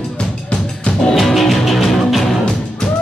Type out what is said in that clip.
(no speech)